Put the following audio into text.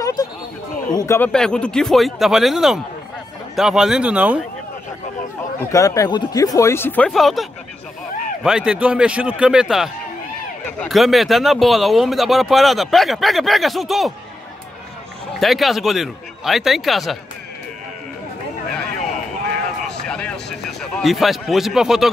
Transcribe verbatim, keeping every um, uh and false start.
O cara pergunta o que foi. Tá valendo não? Tá valendo não? O cara pergunta o que foi, se foi falta. Vai ter duas mexidas no Cametá. Cametá na bola, o homem da bola parada. Pega, pega, pega, soltou. Tá em casa, goleiro. Aí tá em casa. E faz pose pra fotografia.